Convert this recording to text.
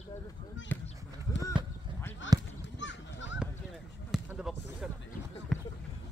한 대 맞고 정신.